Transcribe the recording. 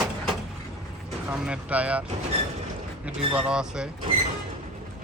সামনের টায়ার এটি ভালো আছে।